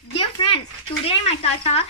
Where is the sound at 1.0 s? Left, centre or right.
Centre.